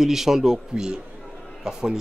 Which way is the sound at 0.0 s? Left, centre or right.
Centre.